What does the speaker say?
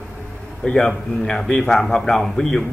Bây giờ vi phạm hợp đồng, ví dụ.